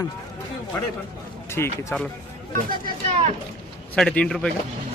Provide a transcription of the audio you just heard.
ठीक आहे, चालेल. 3.5 रुपये का?